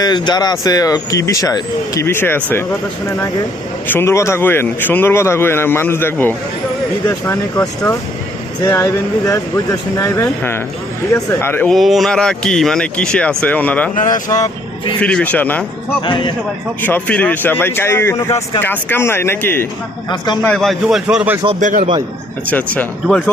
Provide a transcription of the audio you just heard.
যারা আছে কি বিষয়, কি বিষয় আছে? কথা শুনেন আগে। সুন্দর কথা কইেন, সুন্দর কথা কইেন, আমি মানুষ দেখবো। বিদেশ মানে কষ্ট, যে আইবেন বিদেশ বুঝে শুনে আইবেন। হ্যাঁ, ঠিক আছে। আর ওনারা কি মানে কিসে আছে ওনারা? ওনারা সব ফ্রি ভিসা না? সব ফ্রি ভিসা ভাই। কোনো কাজ কাম। কাজ কাম নাই নাকি? কাজ কাম নাই ভাই, দুবাই শহর ভাই সব বেকার ভাই। আচ্ছা আচ্ছা। দুবাই।